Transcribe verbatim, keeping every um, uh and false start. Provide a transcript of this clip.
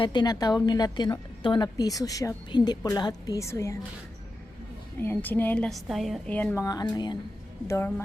Kaya tinatawag nila tino- to na piso shop. Hindi po lahat piso yan. Ayan, tsinelas tayo. Ayan, mga ano yan. Doormat.